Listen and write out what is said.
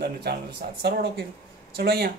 4 7, સરવાળો કર્યો. ચલો, અહીંયા.